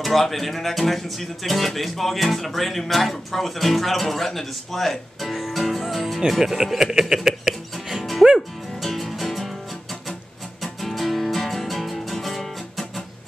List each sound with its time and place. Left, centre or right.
0.0 s speech: centre
7.2 s music: centre
10.6 s music: centre